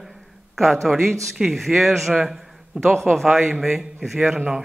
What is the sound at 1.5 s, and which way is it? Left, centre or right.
Speech, centre.